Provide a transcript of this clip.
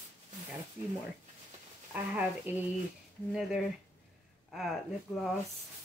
I got a few more. I have another lip gloss.